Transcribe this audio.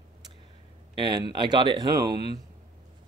And I got it home.